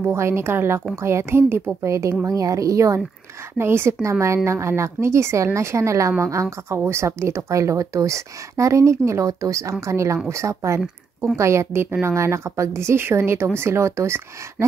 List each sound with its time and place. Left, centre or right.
0.0 s a woman's voice: right
3.5 s speech: right